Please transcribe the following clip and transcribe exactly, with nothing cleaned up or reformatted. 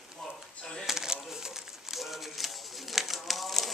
もう最初に。